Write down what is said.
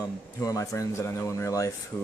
Who are my friends that I know in real life who